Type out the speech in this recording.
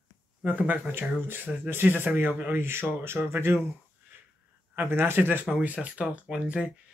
Welcome back to my channel. This is just a wee short video. I've been asked to this by my wee sister Lindsay.